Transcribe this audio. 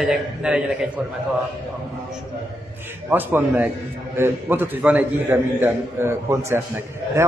Ne legyenek egyformák a műsorok. Azt mondd meg, mondtad, hogy van egy íve minden koncertnek. Te